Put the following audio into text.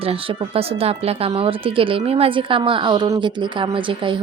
रुद्रांशचे पप्पासुद्धा आपल्या कामावरती गेले. मी माझी कामं आवरून घेतली, कामं जे काही.